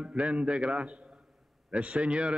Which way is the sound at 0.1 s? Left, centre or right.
Right.